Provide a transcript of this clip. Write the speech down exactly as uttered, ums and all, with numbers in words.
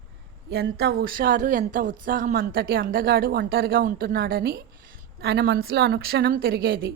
ఎంత హుషారు, ఎంత ఉత్సాహం! అంతటి అందగాడు ఒంటరిగా ఉంటున్నాడని ఆయన మనసులో అనుక్షణం తిరిగేది.